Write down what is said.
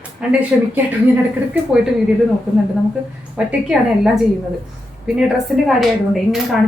അണ്ട് ക്ഷമിക്കാട്ടോ, ഞാൻ ഇടയ്ക്കിടയ്ക്ക് പോയിട്ട് വീഡിയോയിൽ നോക്കുന്നുണ്ട്. നമുക്ക് ഒറ്റയ്ക്കാണ് എല്ലാം ചെയ്യുന്നത്. പിന്നെ ഡ്രസ്സിന്റെ കാര്യമായതുകൊണ്ട് ഇങ്ങനെ.